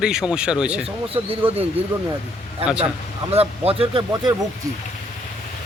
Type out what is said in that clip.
এই সমস্যা রয়েছে? এই সমস্যা দীর্ঘদিন, দীর্ঘমেয়াদী একদম। আমরা বছরকে বছর ভুগছি।